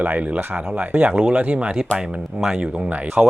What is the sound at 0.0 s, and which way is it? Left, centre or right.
Speech, right.